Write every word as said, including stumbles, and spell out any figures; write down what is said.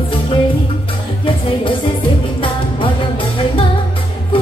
自己，一切有些小變化，我有無懼嗎？